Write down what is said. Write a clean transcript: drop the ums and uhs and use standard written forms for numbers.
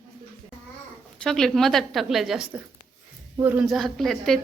Chocolate मधात टाकलंय जास्त, वरून झाकले ते.